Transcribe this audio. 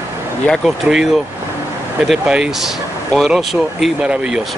Y ha construido este país poderoso y maravilloso.